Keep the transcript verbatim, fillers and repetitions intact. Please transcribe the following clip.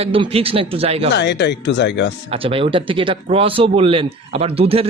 একদম ফিক্স না একটু জায়গা? না, এটা একটু জায়গা আছে। আচ্ছা ভাই, ওটার থেকে এটা ক্রসও বললেন, আবার দুধের।